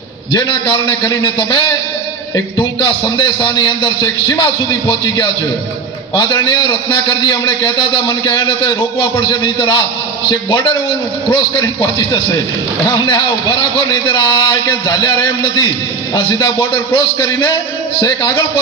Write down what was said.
જેના કારણે કરીને તમે એક ટૂંકા સંદેશાની અંદર એક સીમા સુધી પહોંચી ગયા છે. આદરણીય રત્નાકરજી હમણે કહેતા હતા મને કે એને તો રોકવા પડશે, નહીંતર આ શેખ બોર્ડર ક્રોસ કરીને પહોંચી જશે. અમને આ ઊભા રાખો, નહીંતર આ કે ઝાલ્યા રહે એમ નથી. આ સીધા બોર્ડર ક્રોસ કરીને શેખ આગળ.